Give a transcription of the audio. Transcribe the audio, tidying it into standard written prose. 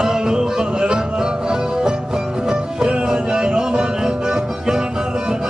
Lujo de verdad, que vaya y no moleste, que me marche.